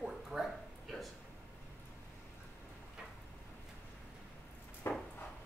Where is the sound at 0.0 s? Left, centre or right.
Centre.